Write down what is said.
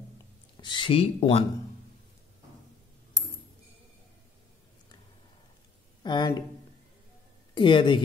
C1 and ये देखिए।